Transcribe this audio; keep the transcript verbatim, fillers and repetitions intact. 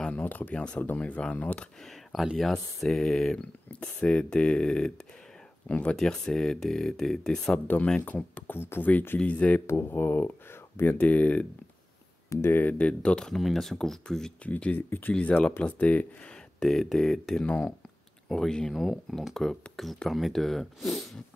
Un autre, ou bien un subdomaine vers un autre. Alias, c'est c'est des, on va dire, c'est des, des, des subdomains que vous pouvez utiliser pour, euh, ou bien des, des, d'autres nominations que vous pouvez utiliser à la place des, des, des, des noms originaux, donc euh, qui vous permet de.